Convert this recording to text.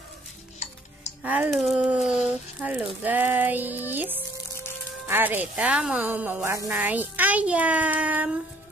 Halo, halo guys. Areta mau mewarnai ayam.